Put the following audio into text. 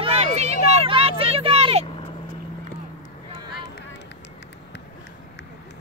Roxy, you got it, Roxy, you got it.